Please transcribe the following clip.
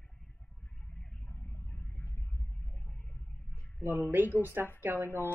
A lot of legal stuff going on.